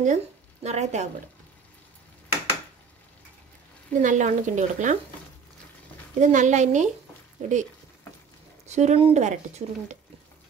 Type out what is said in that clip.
கொஞ்சம் நிறைய தேவைப்படும். இது நல்லா ஒன்று கிண்டி கொடுக்கலாம். இது நல்லா இனி இப்படி சுருண்டு வரட்டு, சுருண்டு.